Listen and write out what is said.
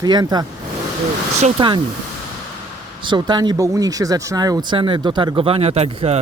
Klienta. Są tani. Są tani, bo u nich się zaczynają ceny do targowania tak.